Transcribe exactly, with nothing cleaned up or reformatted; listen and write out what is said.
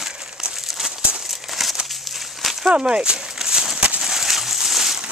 Huh, Mike?